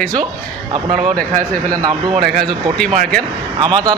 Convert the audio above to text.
আহিছোঁ, আপোনালোকক দেখাইছোঁ। এইফালে নামটো মই দেখাইছোঁ, কটি মাৰ্কেট। আমাৰ তাত।